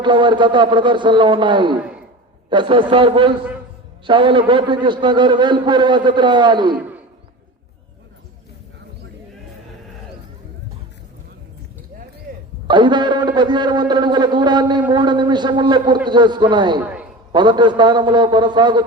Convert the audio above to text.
వారి జత ప్రదర్శనలో ఉన్నాయి. ఎస్ఎస్ఆర్ బుల్స్ శావల గోపీకృష్ణ గారు వేల్పూర్ వారి జత రావాలి. ఐదవ రౌండ్ 1500 అడుగుల దూరాన్ని 3 నిమిషముల్లో పూర్తి చేసుకున్నాయి. మొదటి స్థానంలో కొనసాగుతూ.